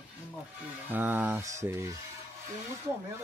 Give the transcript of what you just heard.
Não machucou, não. Ah, sei. Tem uma encomenda.